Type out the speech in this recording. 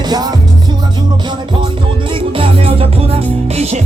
다 술안주로 변해버린 오늘이구나. 내 여자구나. 이제.